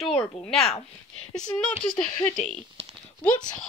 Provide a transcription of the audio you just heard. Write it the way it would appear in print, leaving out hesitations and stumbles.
Adorable. Now, this is not just a hoodie. What's